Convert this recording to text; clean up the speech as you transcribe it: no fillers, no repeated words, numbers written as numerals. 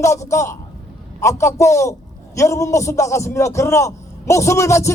아깝고 여러분 목숨 나갔습니다. 그러나 목숨을 바칠.